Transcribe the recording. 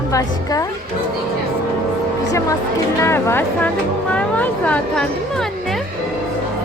Başka? Pijama maskeliler var. Sende bunlar var zaten, değil mi anne?